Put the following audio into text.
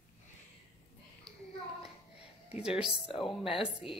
These are so messy.